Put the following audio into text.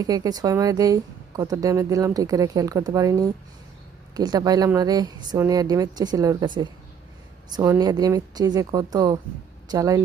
একে একে 6 মারে দেই, কত ড্যামেজ দিলাম ঠিক করে খেয়াল করতে পারিনি। কিলটা পাইলাম না রে। সোনিয়া ডিমিত্রি ছিল ওর কাছে। সোনিয়া ডিমিত্রি যে কত চালাইল।